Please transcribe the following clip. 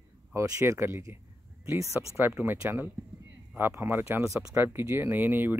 और शेयर कर लीजिए। Please subscribe to my channel. आप हमारा चैनल सब्सक्राइब कीजिए, नए नए वीडियो।